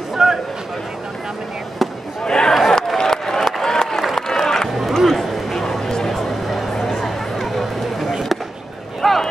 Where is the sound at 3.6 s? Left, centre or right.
Centre.